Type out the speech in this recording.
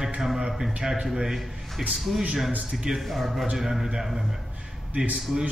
To come up and calculate exclusions to get our budget under that limit. The exclusion.